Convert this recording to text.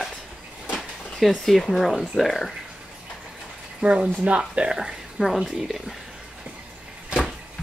He's going to see if Merlin's there. Merlin's not there. Merlin's eating.